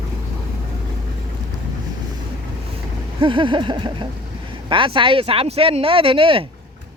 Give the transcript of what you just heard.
ตาใส่สามเส้นเนอะทีนี้